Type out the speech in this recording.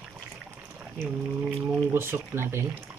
Yung munggo soup natin.